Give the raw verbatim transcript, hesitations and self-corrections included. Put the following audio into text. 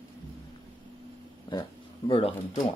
哎，味道很重啊。